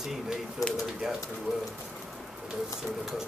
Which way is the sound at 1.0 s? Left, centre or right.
Centre.